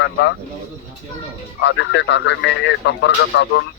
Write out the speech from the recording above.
आदित्य ठाकरेंनी संपर्क साधून.